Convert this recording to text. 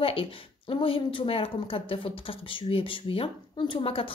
المهم نتوما راكم كتضيفوا الدقيق بشوية بشوية وأنتم.